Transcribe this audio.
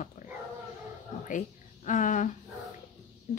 Okay?